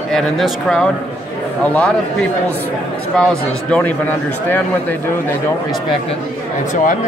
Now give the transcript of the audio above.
And in this crowd, a lot of people's spouses don't even understand what they do. They don't respect it. And so I'm